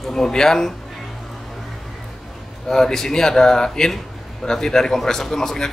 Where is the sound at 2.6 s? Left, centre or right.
Centre.